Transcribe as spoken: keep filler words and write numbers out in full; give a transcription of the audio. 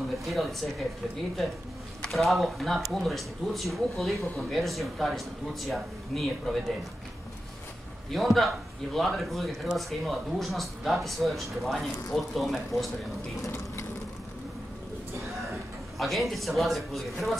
Konvertirali C H F kredite pravo na punu restituciju ukoliko konverzijom ta restitucija nije provedena. I onda je Vlada Republike Hrvatske imala dužnost dati svoje očitovanje o tome postavljenom pitanju. Agentica Vlade Republike Hrvatske